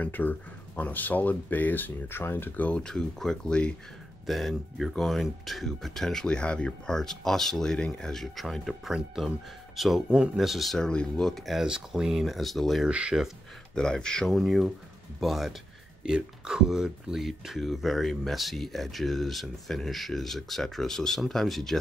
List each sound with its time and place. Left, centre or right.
0.0 s speech: left
2.7 s speech: centre
4.3 s speech: centre
10.0 s speech: centre
10.3 s speech: centre
10.8 s speech: centre
12.8 s speech: centre
13.7 s speech: centre